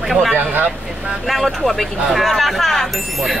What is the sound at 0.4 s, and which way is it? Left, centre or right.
Speech, right.